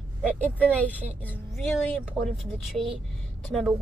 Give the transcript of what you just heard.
That information is really important for the tree to remember.